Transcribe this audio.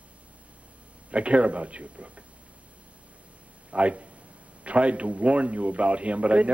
I care about you, Brooke. I tried to warn you about him, but I never.